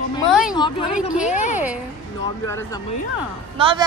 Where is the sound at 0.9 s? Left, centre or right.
Centre.